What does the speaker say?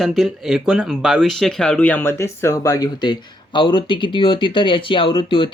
एकूण 2200 खेळाडू यामध्ये सहभागी होते. आवृत्ती किती होती? तर याची आवृत्ती होती.